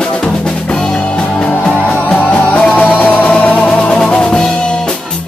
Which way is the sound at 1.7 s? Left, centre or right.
Left.